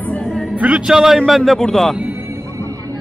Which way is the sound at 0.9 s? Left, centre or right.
Centre.